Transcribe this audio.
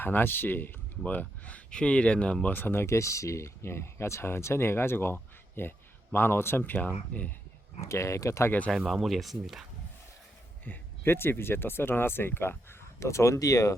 하나씩, 뭐 휴일에는 뭐 서너 개씩, 예, 그러니까 천천히 해가지고, 예, 15,000평, 예, 깨끗하게 잘 마무리했습니다. 예, 볏짚 이제 또 썰어놨으니까 또 존디어.